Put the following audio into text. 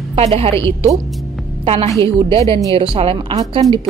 Pada hari itu, tanah Yehuda dan Yerusalem akan